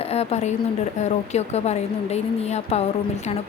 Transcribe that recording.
പറയുന്നുണ്ട്, റോക്കിയൊക്കെ പറയുന്നുണ്ട്, ഇനി നീ ആ പവർ റൂമിലേക്കാണ്.